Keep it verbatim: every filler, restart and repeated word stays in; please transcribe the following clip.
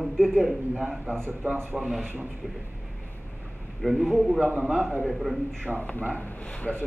Déterminant dans cette transformation du Québec. Le nouveau gouvernement avait promis du changement. La